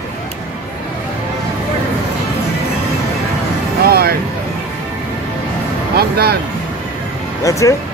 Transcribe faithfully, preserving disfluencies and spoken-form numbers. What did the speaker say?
All right. I'm done. That's it?